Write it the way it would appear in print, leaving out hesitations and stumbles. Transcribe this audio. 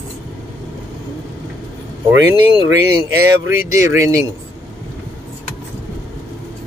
Raining, raining, every day raining.